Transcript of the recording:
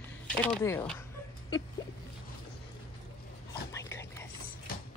It'll do. Oh my goodness.